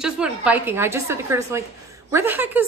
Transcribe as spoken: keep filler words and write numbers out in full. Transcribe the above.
Just went biking. I just said to Curtis, like, where the heck is